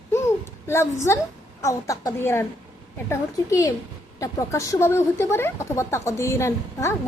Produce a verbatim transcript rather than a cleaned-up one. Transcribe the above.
হুম লাফজান আও তাকদিরান, এটা হচ্ছে কি, এটা প্রকাশ্যভাবেও হতে পারে অথবা তাকদিরান বা।